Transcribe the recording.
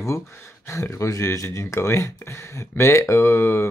Vous. Je crois que j'ai dit une connerie. Mais.